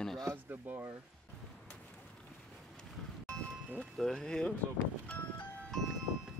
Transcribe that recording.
Rasta bar. What the hell?